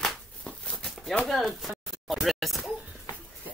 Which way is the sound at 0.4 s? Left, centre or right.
Centre.